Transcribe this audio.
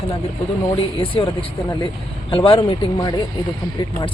ಆಗಿರ್ಬೋದು, ನೋಡಿ, ಎಸಿ ಅವರ ಅಧ್ಯಕ್ಷತೆಯಲ್ಲಿ ಹಲವಾರು ಮೀಟಿಂಗ್ ಮಾಡಿ ಇದು ಕಂಪ್ಲೀಟ್ ಮಾಡಿಸಿ.